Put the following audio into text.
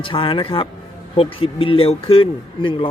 ช้านะครับ 60 บินเร็วขึ้น